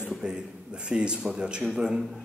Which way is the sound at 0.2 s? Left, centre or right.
Centre.